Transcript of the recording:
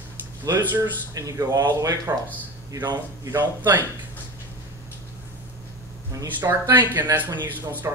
Losers, and you go all the way across. You don't think. When you start thinking, that's when you're going to start.